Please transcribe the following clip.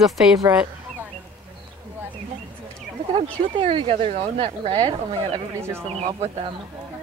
A favorite. Look at how cute they are together though, in that red. Oh my god, everybody's just in love with them.